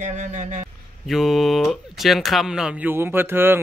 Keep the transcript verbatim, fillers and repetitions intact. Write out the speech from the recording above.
อยู่เชียงคำเนาะอยู่อำเภอเทิง。